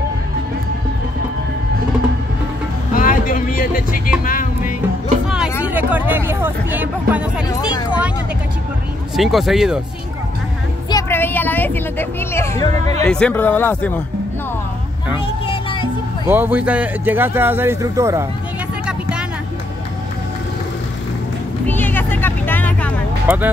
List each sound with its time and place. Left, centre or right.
2.9 s vehicle: left
4.2 s music: left
5.6 s speech: centre
7.4 s speech: centre
9.1 s speech: centre
10.9 s speech: centre
15.2 s music: left
16.3 s speech: centre
18.9 s a sound: centre
21.6 s vehicle: centre
23.2 s speech: centre